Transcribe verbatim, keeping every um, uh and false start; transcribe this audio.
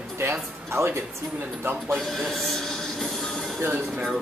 Dance with elegance even in a dump like this. Really is Meru.